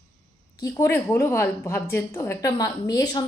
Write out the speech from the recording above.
কি করে হলো ভাবছেন তো? একটা মেয়ে।